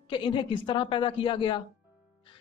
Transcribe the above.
कि इन्हें किस तरह पैदा किया गया।